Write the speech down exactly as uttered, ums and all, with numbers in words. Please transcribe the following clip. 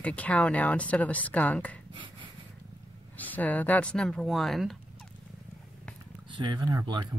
A cow now instead of a skunk. So that's number one. See, even her black and